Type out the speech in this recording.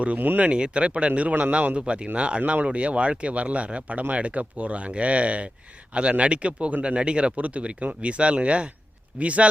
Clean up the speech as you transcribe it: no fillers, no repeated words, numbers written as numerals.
ஒரு முன்னணி திரைப்பட நிறுவனம் தான் வந்து பார்த்திங்கன்னா அண்ணாமலையுடைய வாழ்க்கை வரலாறை படமாக எடுக்க போகிறாங்க. அதை நடிக்க போகின்ற நடிகரை பொறுத்த வரைக்கும் விஷாலுங்க. விஷால்.